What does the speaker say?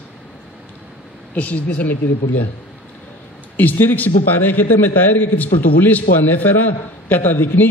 Το συζητήσαμε, κύριε Υπουργέ. Η στήριξη που παρέχεται με τα έργα και τις πρωτοβουλίες που ανέφερα καταδεικνύει.